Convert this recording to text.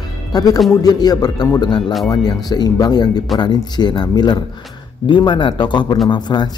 Tapi kemudian ia bertemu dengan lawan yang seimbang yang diperanin Sienna Miller, di mana tokoh bernama Francis.